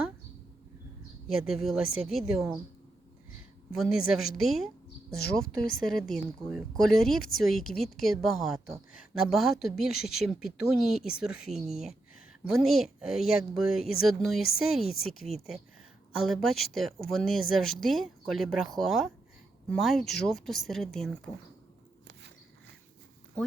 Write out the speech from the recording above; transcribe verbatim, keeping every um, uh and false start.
Я дивилася відео, вони завжди з жовтою серединкою. Кольорів цієї квітки багато, набагато більше, ніж пітунії і сурфінії. Вони якби із одної серії ці квіти, але бачите, вони завжди, колібрахоа, мають жовту серединку.